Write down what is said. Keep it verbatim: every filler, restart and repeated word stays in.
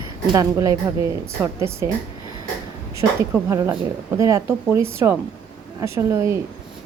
ধানগুলো এভাবে ছড়তেছে, সত্যি খুব ভালো লাগে। ওদের এত পরিশ্রম আসলে ওই।